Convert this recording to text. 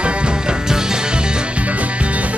(no speech)